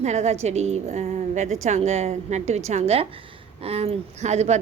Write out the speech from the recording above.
மிளகா செடி விதைச்சாங்க, நட்டு வச்சாங்க. அது.